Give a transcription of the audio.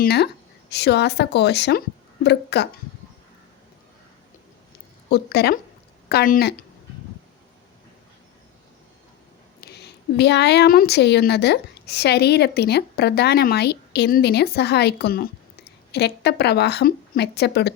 കണ്ണ്, ശ്വാസകോശം, വൃക്ക. ഉത്തരം കണ്ണ്. വ്യായാമം ചെയ്യുന്നത് ശരീരത്തിന് പ്രധാനമായി എന്തിന് സഹായിക്കുന്നു? രക്തപ്രവാഹം മെച്ചപ്പെടുത്തുന്നു.